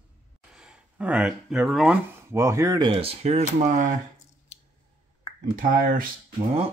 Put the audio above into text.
All right, everyone. Well, here it is. Here's my entire, well,